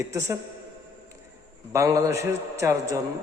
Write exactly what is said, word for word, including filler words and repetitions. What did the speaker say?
দেখতেছেন, বাংলাদেশের চারজন।